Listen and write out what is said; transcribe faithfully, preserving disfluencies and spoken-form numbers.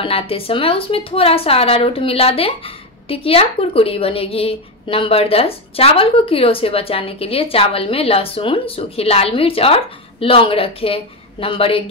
बनाते समय उसमें थोड़ा सा अरारोट मिला दें, टिकिया कुरकुरी बनेगी। नंबर दस, चावल को कीड़ों से बचाने के लिए चावल में लहसुन, सूखी लाल मिर्च और लौंग रखें। नंबर।